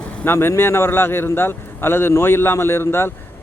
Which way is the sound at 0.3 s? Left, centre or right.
Left.